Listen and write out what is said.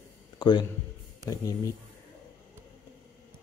Quên, lệnh limit.